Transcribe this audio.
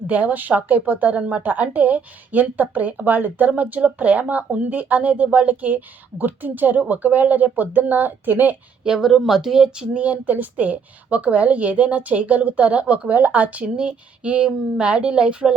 దేవ షాక్ అయిపోతారనమాట. అంటే ఎంత వాళ్ళిద్దరి మధ్యలో ప్రేమ ఉంది అనేది వాళ్ళకి గుర్తించారు. ఒకవేళ రేపు పొద్దున్న తినే ఎవరు మధుయే చిన్ని అని తెలిస్తే ఒకవేళ ఏదైనా చేయగలుగుతారా? ఒకవేళ ఆ చిన్ని ఈ మ్యాడీ లైఫ్లో.